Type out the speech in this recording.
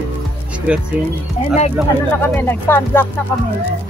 Stretching. Eh, ano na kami, nag-sunblock na kami.